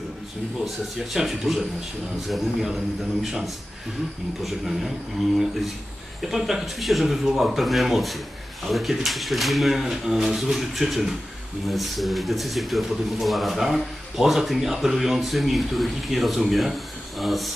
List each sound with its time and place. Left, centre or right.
0.9 s speech: centre